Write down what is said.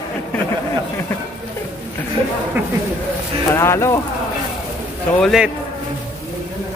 Panalo. Sulit.